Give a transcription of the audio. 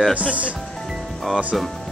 Yes. Awesome.